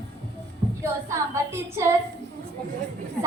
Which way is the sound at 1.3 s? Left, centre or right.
Centre.